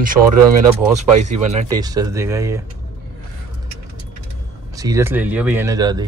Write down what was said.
शौर्य और मेरा बहुत स्पाइसी बना है, टेस्ट टेस्ट देगा ये। सीरियस ले लिया भैया ने ज़्यादा।